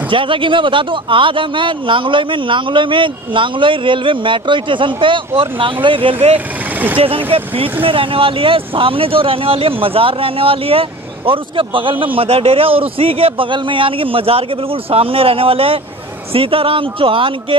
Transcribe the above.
जैसा कि मैं बता दूं, आज है मैं नांगलोई में नांगलोई railway metro station पे और नांगलोई रेलवे स्टेशन के बीच में रहने वाली है। सामने जो रहने वाली है मज़ार रहने वाली है और उसके बगल में मदर डेयरी है और उसी के बगल में यानी कि मज़ार के बिल्कुल सामने रहने वाले हैं सीताराम चौहान के।